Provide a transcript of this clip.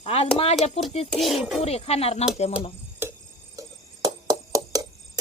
आज माझ्या पुरतीच केली, पुरी खाणार नव्हते म्हणून.